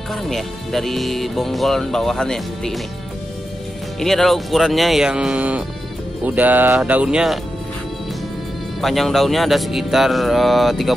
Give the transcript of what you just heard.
Sekarang ya dari bonggolan bawahannya seperti ini. Ini adalah ukurannya yang udah daunnya, panjang daunnya ada sekitar 30